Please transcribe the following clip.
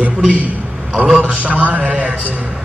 எப்படி அவ்வளோ கஷ்டமான வேலையாச்சு.